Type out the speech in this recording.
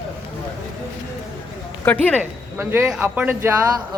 कठीण आहे. म्हणजे आपण ज्या